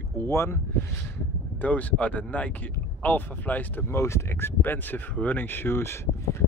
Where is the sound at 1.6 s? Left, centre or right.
Left.